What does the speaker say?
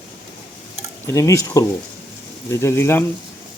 এটা মিক্সড করব। এটা নিলাম।